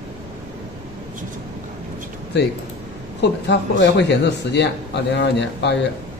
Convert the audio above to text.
这个后它后面会显示时间，2022年8月。